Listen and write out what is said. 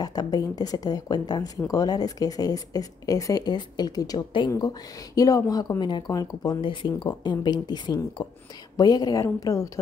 Gastas 20, se te descuentan $5, que ese es el que yo tengo, y lo vamos a combinar con el cupón de 5 en 25. Voy a agregar un producto.